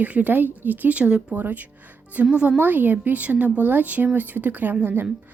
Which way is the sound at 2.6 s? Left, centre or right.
Right.